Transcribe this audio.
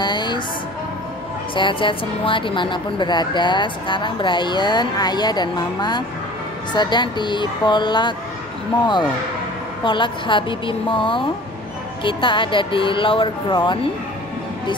Guys, sehat-sehat semua dimanapun berada. Sekarang Brian, ayah dan mama sedang di Polak Mall, Polak Habibie Mall. Kita ada di lower ground. Di